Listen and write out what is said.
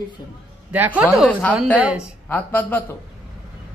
দেখো তো সন্দেশ। হাত পাতবা তো।